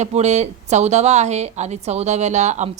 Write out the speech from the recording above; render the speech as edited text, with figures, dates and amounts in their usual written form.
पुढे 14वा आहे आणि 14व्याला आमचा.